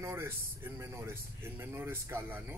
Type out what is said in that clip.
En menor escala, ¿no?